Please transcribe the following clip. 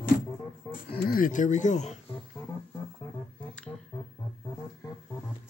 All right, there we go.